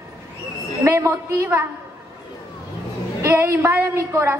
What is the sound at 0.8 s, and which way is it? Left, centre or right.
Speech, right.